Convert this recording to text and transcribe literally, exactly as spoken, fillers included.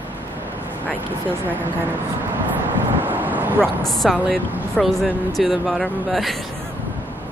Like, it feels like I'm kind of rock solid, frozen to the bottom, but.